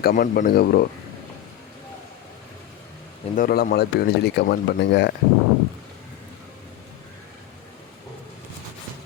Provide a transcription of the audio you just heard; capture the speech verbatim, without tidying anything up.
Comment பண்ணுங்கள் bro. எந்த ஊரெல்லாம் மழை பெய்யும்னு சொல்லி கமெண்ட் பண்ணுங்கள்.